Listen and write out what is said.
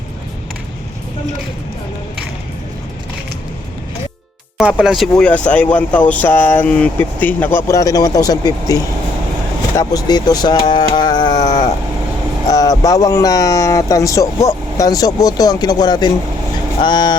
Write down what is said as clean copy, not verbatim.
Nga palang sibuyas ay 1,050. Nakuha po natin ng 1,050. Tapos dito sa bawang na tanso po. Tanso po to ang kinukuha natin.